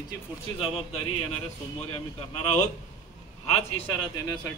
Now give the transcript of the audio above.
यांची पुढची जबाबदारी येणाऱ्या सोमवारी आम्ही करणार आहोत. हाच इशारा देण्यासाठी.